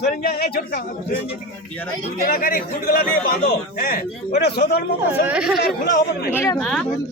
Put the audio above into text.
এই ছোটকা খুঁটগুলা দিয়ে বাঁধো। হ্যাঁ, ওটা সদর মতো খোলা হবে না।